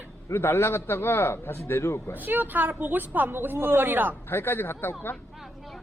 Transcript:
그리고 날라갔다가 다시 내려올 거야. 시우 달 보고 싶어, 안 보고 싶어? 별이랑. 달까지 갔다 올까?